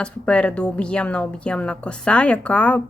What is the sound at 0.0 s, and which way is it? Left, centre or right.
A woman's voice, centre.